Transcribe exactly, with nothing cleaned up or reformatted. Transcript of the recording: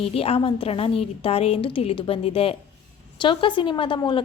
ನೀಡಿ ಆಮಂತ್ರಣ ನೀಡಿದ್ದಾರೆ ಎಂದು ತಿಳಿದು ಬಂದಿದೆ. ಚೌಕ ಸಿನಿಮಾದ ಮೂಲಕ.